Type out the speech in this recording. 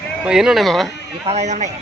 ఎన్ని ఉన్నాయి మామ? 15 ఉన్నాయి.